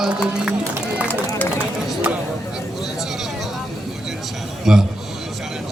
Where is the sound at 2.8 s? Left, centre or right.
Centre.